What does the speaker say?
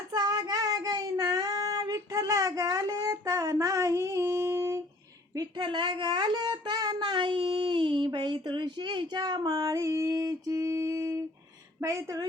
गा गैना विठ्ठल गालेत नाही, विठ्ठल गालेत नाही, बाई तुळशीच्या माळीची, बाई.